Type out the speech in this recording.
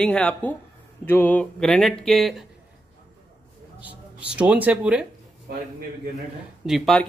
है आपको जो ग्रेनाइट के स्टोन से पूरे। पार्किंग में भी ग्रेनाइट है जी। पार्किंग।